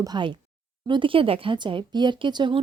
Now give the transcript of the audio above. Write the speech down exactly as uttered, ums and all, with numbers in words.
ভাই। অন্যদিকে দেখা যায় পিয়ারকে যখন।